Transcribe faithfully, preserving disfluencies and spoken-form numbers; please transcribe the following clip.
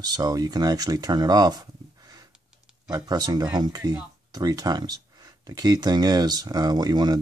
So you can actually turn it off by pressing the home key three times. The key thing is uh, what you want to